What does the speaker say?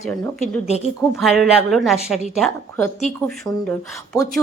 জন্য, কিন্তু দেখে খুব ভালো লাগলো নার্সারিটা, সত্যি খুব সুন্দর, প্রচুর।